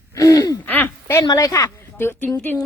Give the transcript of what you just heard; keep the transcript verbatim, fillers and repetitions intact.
อ่ะเต้นมาเลยค่ะจึจริงจริง。